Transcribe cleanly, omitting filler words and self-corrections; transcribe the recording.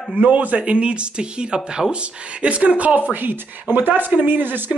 Knows that it needs to heat up the house. It's going to call for heat. And what that's going to mean is it's going